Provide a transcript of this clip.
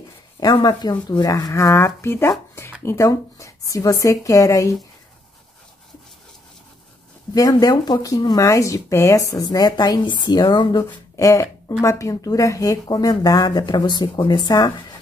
É uma pintura rápida, então, se você quer aí vender um pouquinho mais de peças, né? Tá iniciando, é uma pintura recomendada para você começar.